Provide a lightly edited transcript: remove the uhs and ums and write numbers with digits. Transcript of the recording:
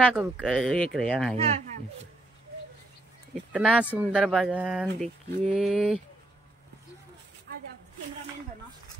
एक रहे यहाँ। इतना सुंदर बागान देखिए।